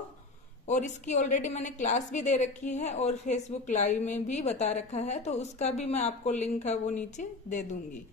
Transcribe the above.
और इसकी ऑलरेडी मैंने क्लास भी दे रखी है और फेसबुक लाइव में भी बता रखा है, तो उसका भी मैं आपको लिंक है वो नीचे दे दूंगी।